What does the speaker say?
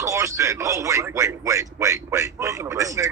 Caution. Oh, wait. This nigga.